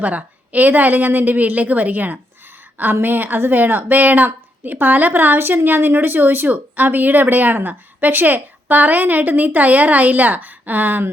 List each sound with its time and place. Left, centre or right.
0.0 s a woman's voice: right